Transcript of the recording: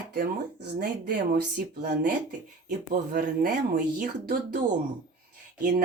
Ми знайдемо всі планети і повернемо їх додому. І